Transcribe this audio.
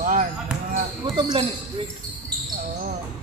Kutob la next week. Oo.